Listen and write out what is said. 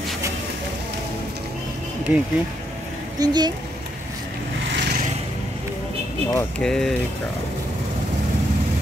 Kin, kin. Kin, kin. Ok, ka.